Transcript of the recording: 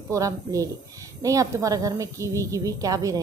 पूरा ले ली। नहीं, आप तुम्हारे घर में कीवी कीवी क्या भी रहे।